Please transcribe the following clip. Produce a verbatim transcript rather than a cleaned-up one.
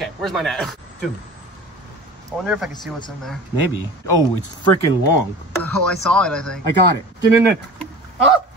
Okay, where's my net? Dude. I wonder if I can see what's in there. Maybe. Oh, it's freaking long. Oh, I saw it, I think. I got it. Get in there. Oh!